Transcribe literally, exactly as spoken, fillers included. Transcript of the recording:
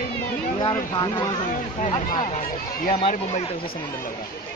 ये हमारे मुंबई की तरफ से समुद्र लग रहा है।